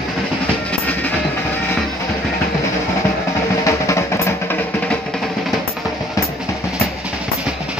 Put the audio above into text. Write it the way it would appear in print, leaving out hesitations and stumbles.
(no speech)